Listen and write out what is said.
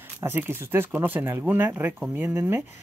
Así que si ustedes conocen alguna, recomiéndenme.